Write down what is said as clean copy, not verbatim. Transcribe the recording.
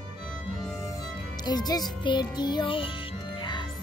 Is this video? Yes.